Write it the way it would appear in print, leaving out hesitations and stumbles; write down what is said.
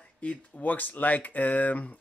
It works like